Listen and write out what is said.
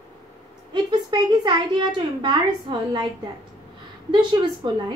It was Peggy's idea to embarrass her like that. Though she was polite.